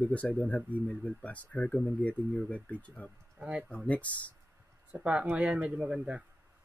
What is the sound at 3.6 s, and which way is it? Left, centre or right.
Speech, centre.